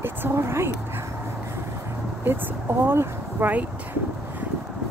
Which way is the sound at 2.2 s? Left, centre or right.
Right.